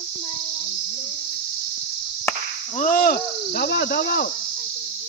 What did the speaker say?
Oh, दबाओ दबाओ।